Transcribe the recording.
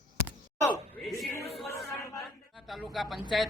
તાલુકા panchayat.